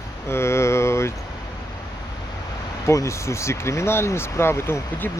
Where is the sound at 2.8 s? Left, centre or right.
Left.